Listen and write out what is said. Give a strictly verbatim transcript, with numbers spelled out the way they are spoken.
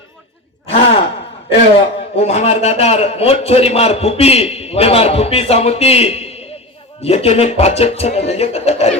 हा, ए ओ हमार दादा मोट छोरी मार फुपी, ए मार फुपी सामुती एके में पाचक छ ना, एक टकारी।